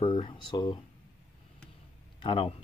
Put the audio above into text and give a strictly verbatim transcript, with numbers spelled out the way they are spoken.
So I don't know.